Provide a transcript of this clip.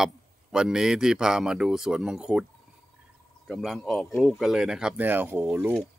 วันนี้ที่พามาดูสวนมังคุด กำลังออกลูกกันเลยนะครับ เนี่ยโหลูก